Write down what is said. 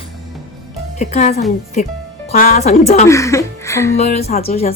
백과상점 선물 사주셨.